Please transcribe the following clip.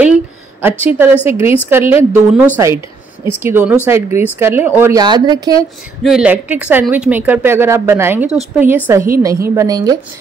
अच्छी तरह से ग्रीस कर लें दोनों साइड, इसकी दोनों साइड ग्रीस कर लें। और याद रखें, जो electric sandwich maker पे अगर आप बनाएंगे तो उस पर ये सही नहीं बनेंगे।